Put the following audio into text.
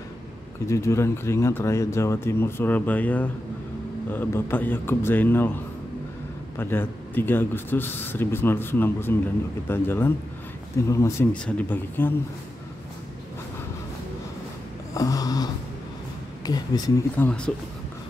Kejujuran keringat rakyat Jawa Timur Surabaya, Bapak Yakub Zainal pada 3 Agustus 1969. Yuk kita jalan. Itu informasi yang bisa dibagikan. Oke, di sini kita masuk.